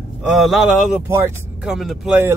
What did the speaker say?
A lot of other parts come into play.